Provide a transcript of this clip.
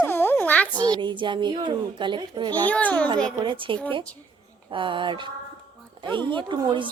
আর এই যে আমি একটু কালেক্ট করে রাখছি ভালো করে ছেঁকে। আর এই একটু মরিচ।